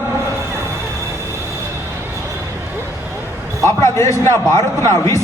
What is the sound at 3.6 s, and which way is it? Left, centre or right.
A man's voice, left.